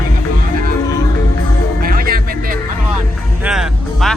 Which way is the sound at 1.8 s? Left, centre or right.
Right.